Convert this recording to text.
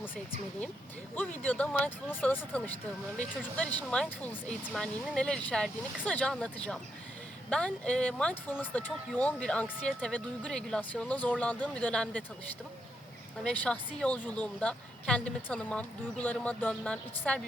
Eğitmeniyim. Bu videoda mindfulness'la nasıl tanıştığımı ve çocuklar için mindfulness eğitmenliğinin neler içerdiğini kısaca anlatacağım. Ben mindfulness'la çok yoğun bir anksiyete ve duygu regülasyonunda zorlandığım bir dönemde tanıştım. Ve şahsi yolculuğumda kendimi tanımam, duygularıma dönmem, içsel.